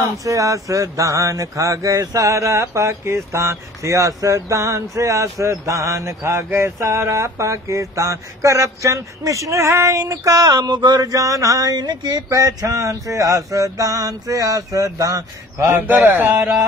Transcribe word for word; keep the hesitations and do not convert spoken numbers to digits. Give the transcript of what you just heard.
सियासतदान खा गए सारा पाकिस्तान, सियासतदान सियासतदान खा गए सारा पाकिस्तान। करप्शन मिशन है इनका, मुगर जाना इनकी पहचान, सियासतदान सियासतदान खा गए सारा।